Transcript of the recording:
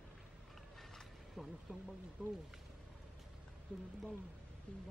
ចុះនោះចង់បើកម៉ូតូជិះបងជិះ។